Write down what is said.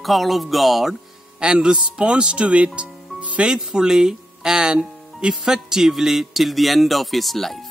Call of God and responds to it faithfully and effectively till the end of his life.